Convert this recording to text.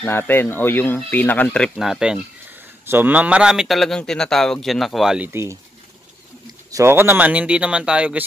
Natin o yung pinakang trip natin. So marami talagang tinatawag dyan na quality. So ako naman, hindi naman tayo.